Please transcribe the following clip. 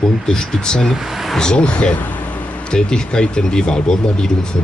Unterstützen solche Tätigkeiten wie Wahlbombardierung von.